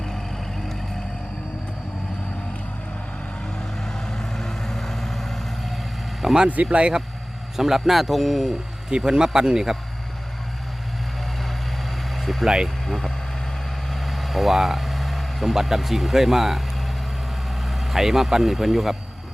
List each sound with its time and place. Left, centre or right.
0.0 s vehicle: centre
3.4 s vehicle: left; by 6.4 s centre
6.7 s speech: right
7.5 s speech: centre
8.9 s speech: right
12.1 s vehicle: centre
13.9 s vehicle: centre
15.6 s speech: centre
17.5 s vehicle: centre
18.5 s speech: centre